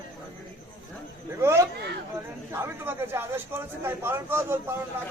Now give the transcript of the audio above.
বেগম, আমি তোমাকে যে আদেশ করেছি তাই পালন করো, যদি পালন না।